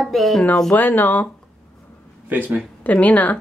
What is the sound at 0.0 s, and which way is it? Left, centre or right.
Speech, centre.